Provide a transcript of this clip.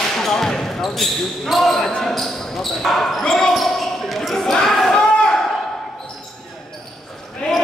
That was just goofy.